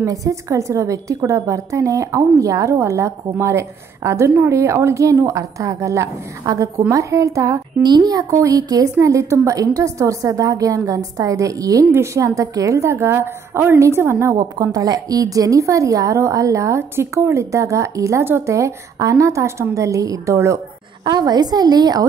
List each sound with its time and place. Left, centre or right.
0.0 s a woman's voice: right
7.8 s a woman's voice: right
14.3 s a woman's voice: right
21.0 s a woman's voice: right